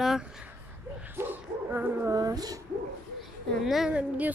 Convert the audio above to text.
Var. Yani nereden biliyorsun?